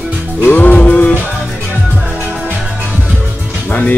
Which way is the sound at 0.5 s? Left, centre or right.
Left.